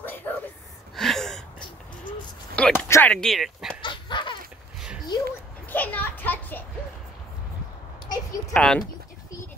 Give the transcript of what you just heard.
Good, try to get it. You cannot touch it. If you touch it, you've defeated.